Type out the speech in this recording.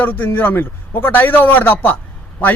జరుగుతుంది ఇందిరమ్మ ఇల్లు. ఒకటి 5వ వార్డు తప్ప.